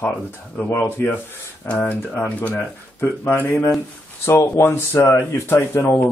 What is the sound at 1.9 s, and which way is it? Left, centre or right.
Speech, left.